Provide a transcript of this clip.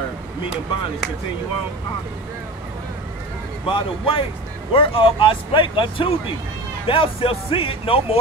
Meaning bondage. Continue on. By the way whereof I spake unto thee, thou shalt see it no more.